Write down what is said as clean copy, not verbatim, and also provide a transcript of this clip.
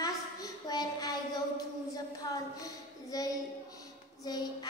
When I go to the pond, they.